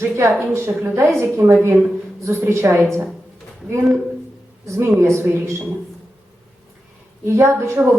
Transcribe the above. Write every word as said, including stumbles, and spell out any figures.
Життя інших людей, з якими він зустрічається, він змінює свої рішення. І я до чого